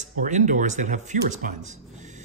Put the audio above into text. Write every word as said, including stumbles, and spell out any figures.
Or indoors, they'll have fewer spines.